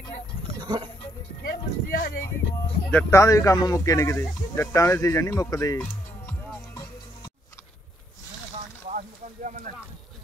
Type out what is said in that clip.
फिर मुंजी आ जाएगी। जट्टां दे भी कम्म मुक्के ने किते, जट्टां दे सीजन नहीं मुकदे।